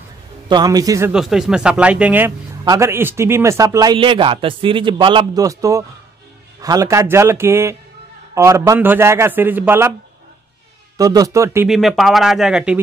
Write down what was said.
तो हम इसी से दोस्तों इसमें सप्लाई देंगे। अगर इस टीवी में सप्लाई लेगा तो सीरीज बल्ब दोस्तों हल्का जल के और बंद हो जाएगा सीरीज बल्ब, तो दोस्तों टीवी में पावर आ जाएगा, टीवी।